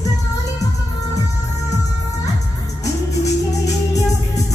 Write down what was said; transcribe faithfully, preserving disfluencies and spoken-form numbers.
(no speech)